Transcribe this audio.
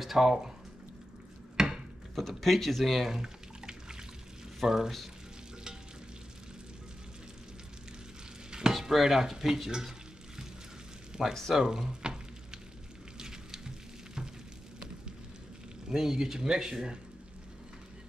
Taught, put the peaches in first. And spread out your peaches like so. And then you get your mixture.